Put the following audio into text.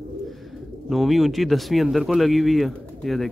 9वीं ऊंची, 10वीं अंदर को लगी हुई है। ये देखें।